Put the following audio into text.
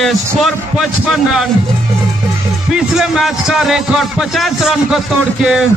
Score 55 run. पिछले match का record 50 run को तोड़ के।